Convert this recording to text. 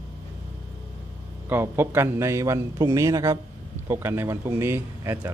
ก็พบกันในวันพรุ่งนี้นะครับ พบกันในวันพรุ่งนี้แอดจะ